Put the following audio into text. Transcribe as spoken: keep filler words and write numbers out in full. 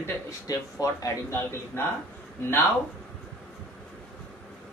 Step for adding डाल के लिखना। नाउ।